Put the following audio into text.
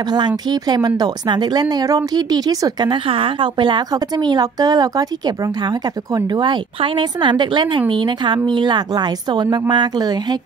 พลังที่เพลมอนโดสนามเด็กเล่นในร่มที่ดีที่สุดกันนะคะ เข้าไปแล้วเขาก็จะมีล็อกเกอร์แล้วก็ที่เก็บรองเท้าให้กับทุกคนด้วย ภายในสนามเด็กเล่นแห่งนี้นะคะ มีหลากหลายโซนมากๆเลยให้